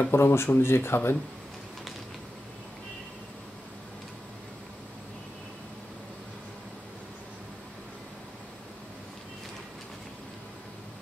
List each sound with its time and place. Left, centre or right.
0.1 s speech: left